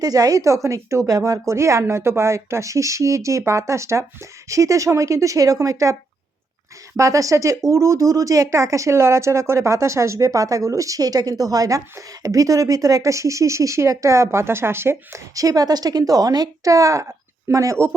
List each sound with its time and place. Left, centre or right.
0.0 s speech: right
15.4 s a woman's voice: right